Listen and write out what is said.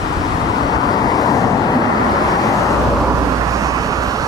(no speech)